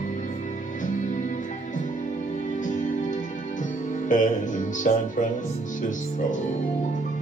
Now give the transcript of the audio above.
In San Francisco.